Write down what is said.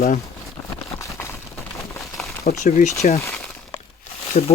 Oczywiście cebulę.